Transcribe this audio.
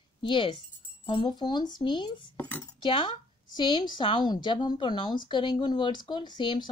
Yes, homophones means क्या? Same sound, जब हम प्रोनाउंस करेंगे उन वर्ड्स को सेम।